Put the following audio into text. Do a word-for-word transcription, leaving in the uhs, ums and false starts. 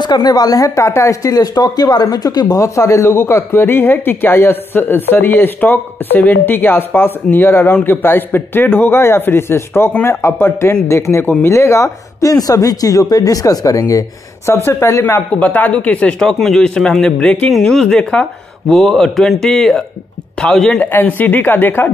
करने वाले हैं टाटा स्टील स्टॉक के बारे में, चूंकि बहुत सारे लोगों का क्वेरी है कि क्या यह सर ये स्टॉक सेवेंटी के आसपास नियर अराउंड के प्राइस पे ट्रेड होगा या फिर इस स्टॉक में अपर ट्रेंड देखने को मिलेगा, तो इन सभी चीजों पे डिस्कस करेंगे। सबसे पहले मैं आपको बता दूं कि इस स्टॉक में जो इस समय हमने ब्रेकिंग न्यूज देखा वो twenty thousand N C D का देखा।